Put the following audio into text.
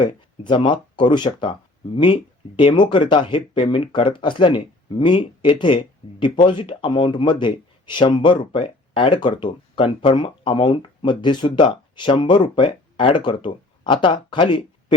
जमा करू शकता. मी डेमोकरिता हे पेमेंट करत असल्याने मी येथे डिपॉझिट अमाऊंटमध्ये 100 रुपये ॲड करतो. कन्फर्म अमाऊंटमध्ये सुद्धा 100 रुपये ॲड करतो. आता खाली.